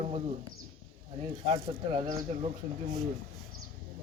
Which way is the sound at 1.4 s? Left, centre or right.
Right.